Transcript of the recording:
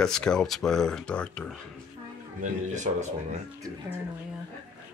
Got scalped by a doctor. And then you saw this one, right? Paranoia.